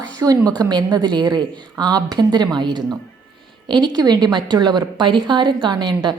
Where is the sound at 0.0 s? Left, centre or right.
Centre.